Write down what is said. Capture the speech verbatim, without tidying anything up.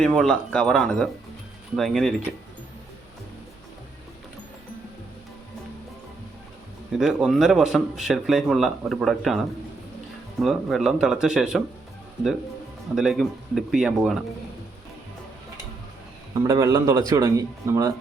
കഴിയുമ്പോൾ ഉള്ള കവറാണിത്. ഇതെങ്ങനെ ഇരിക്കും. ഇത് ഒന്നര വർഷം ഷെൽഫ് ലൈഫുള്ള ഒരു പ്രൊഡക്റ്റാണ്. നമ്മൾ വെള്ളം തിളച്ച ശേഷം ഇത് അതിലേക്ക് ഡിപ്പ് ചെയ്യാൻ പോവുകയാണ്. നമ്മുടെ വെള്ളം തിളച്ചു തുടങ്ങി. നമ്മൾ.